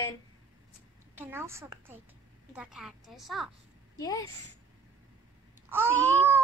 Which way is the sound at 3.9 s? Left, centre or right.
Centre.